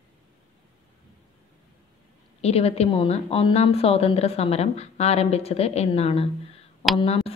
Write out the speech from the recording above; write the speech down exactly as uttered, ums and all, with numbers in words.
ഇരുപത്തിമൂന്ന്. ഒന്നാം സ്വാതന്ത്ര്യ സമരം ആരംഭിച്ചത് എന്നാണ്? ഒന്നാം.